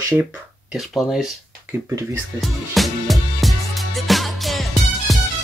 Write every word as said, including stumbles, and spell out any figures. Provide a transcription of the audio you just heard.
Šiaip ties planais kaip ir viskas ties šiandien.